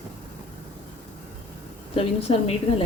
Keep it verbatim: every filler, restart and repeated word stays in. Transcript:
चवीनुसार मीठ घालायचं.